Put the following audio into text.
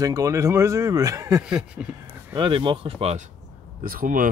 Sind gar nicht einmal so übel. Ja, die machen Spaß. Das kann man.